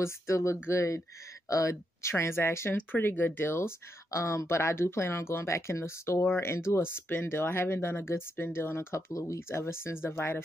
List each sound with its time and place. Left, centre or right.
0.0 s speech: left
2.1 s speech: left
2.9 s speech: left
4.1 s speech: left